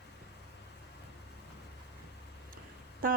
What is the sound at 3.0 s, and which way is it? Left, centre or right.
Speech, right.